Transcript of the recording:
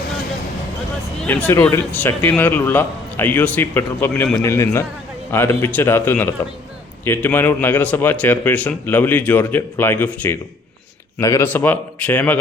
MC റോഡിൽ ശക്തി നഗറിലുള്ള IOC petrol പമ്പിന് മുന്നിൽ നിന്ന് ആരംഭിച്ച രാത്രി നടത്തം ഏറ്റുമാനൂർ നഗരസഭാ chairperson lovely George flag off ചെയ്തു. നഗരസഭ ക്ഷേമ.